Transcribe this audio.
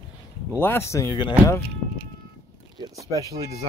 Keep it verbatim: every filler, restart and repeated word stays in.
The last thing you're gonna have, you get the specially designed